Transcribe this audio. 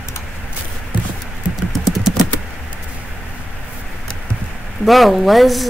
Bro,